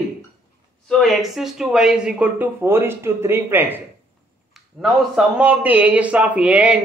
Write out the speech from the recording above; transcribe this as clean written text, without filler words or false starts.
So X is to Y is equal to 4 is to 3, friends. Now sum of the ages of A and